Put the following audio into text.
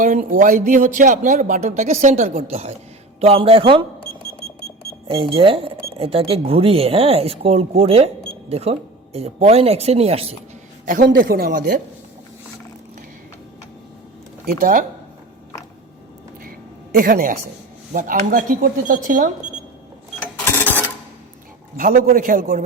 Y দিয়ে হচ্ছে আপনার বাটনটাকে সেন্টার করতে হয়। তো আমরা এখন এই যে এটাকে ঘুরিয়ে, হ্যাঁ, স্ক্রল করে দেখুন এই যে পয়েন্ট এক্সে নিয়ে আসছি। এখন দেখুন আমাদের এটা এখানে আছে, বাট আমরা কি করতে চাচ্ছিলাম ভালো করে খেয়াল করবেন।